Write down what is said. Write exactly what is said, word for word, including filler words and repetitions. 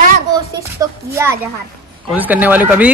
कोशिश तो किया जहां। कोशिश करने वाले कभी।